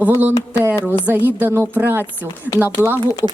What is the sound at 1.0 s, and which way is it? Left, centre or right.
A woman's voice, right.